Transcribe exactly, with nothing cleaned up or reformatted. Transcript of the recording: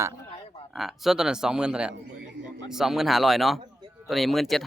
อ่าส่วนตัวนั้นสองหมื่นเท่าไหร่ สองหมื่นห้าร้อยเนาะตัวนี้หมื่นเจ็ด